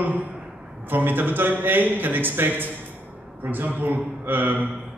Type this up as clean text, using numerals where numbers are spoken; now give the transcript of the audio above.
From metabotype A can expect, for example,